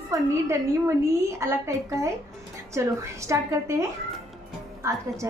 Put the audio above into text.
Funny डनी money अलग type का है। चलो स्टार्ट करते हैं आज का।